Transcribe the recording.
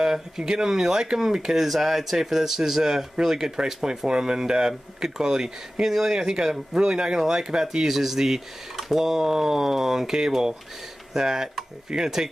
If you get them, you like them, because I'd say for this is a really good price point for them and good quality. Again, the only thing I think I'm really not going to like about these is the long cable. That if you're going to take